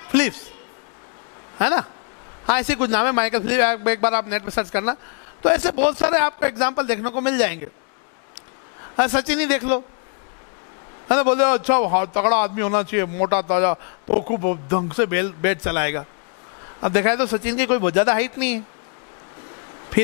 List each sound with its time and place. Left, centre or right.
0.1 s a sound: centre
1.6 s a man's voice: centre
8.9 s speech: centre
11.1 s a man's voice: centre